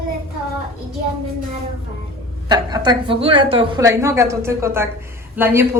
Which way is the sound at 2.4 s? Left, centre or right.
Centre.